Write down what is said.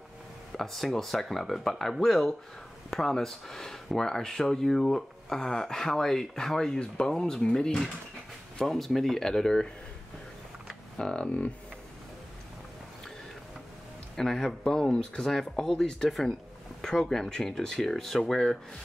A single second of it, but I will promise where I show you how I use Bome's MIDI editor. And I have Bome's because I have all these different program changes here. So where